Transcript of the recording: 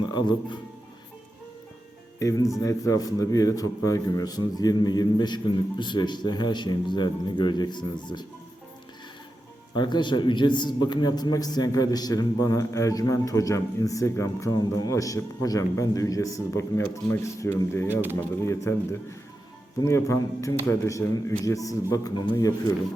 Alıp evinizin etrafında bir yere toprağa gömüyorsunuz. 20-25 günlük bir süreçte her şeyin düzeldiğini göreceksinizdir. Arkadaşlar, ücretsiz bakım yaptırmak isteyen kardeşlerim bana Ercüment Hocam Instagram kanalından ulaşıp "Hocam, ben de ücretsiz bakım yaptırmak istiyorum." diye yazmaları yeterlidir. Bunu yapan tüm kardeşlerimin ücretsiz bakımını yapıyorum.